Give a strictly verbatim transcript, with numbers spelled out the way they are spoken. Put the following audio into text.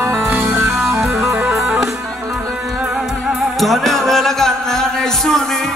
ต่อเนื่องเลยแล้วกันนะในช่วงนี้